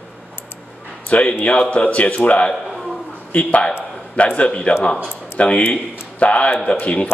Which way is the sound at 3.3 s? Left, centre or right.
Left.